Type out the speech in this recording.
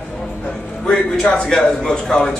We try to get as much Carling.